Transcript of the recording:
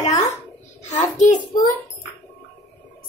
Half teaspoon.